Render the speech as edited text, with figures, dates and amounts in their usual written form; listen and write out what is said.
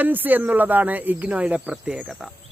എന്നുള്ളതാണ് ഇഗ്നോയുടെ പ്രത്യേകത.